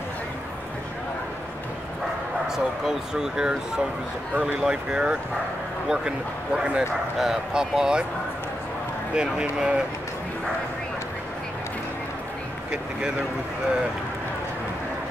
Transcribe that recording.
So it goes through here, some of his early life here, working at Popeye. Then him getting together with.